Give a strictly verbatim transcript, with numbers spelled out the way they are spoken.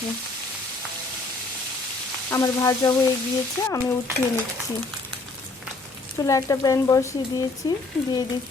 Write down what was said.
আমার ভাজা হয়ে গিয়েছে, আমি উঠিয়ে নিচ্ছি। চুলা একটা প্যান বসিয়ে দিয়েছি, দিয়ে দিচ্ছি।